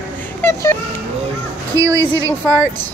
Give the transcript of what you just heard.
Keely's eating fart.